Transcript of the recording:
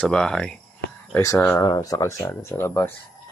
Sa bahay. Ay sa kalsada, sa labas.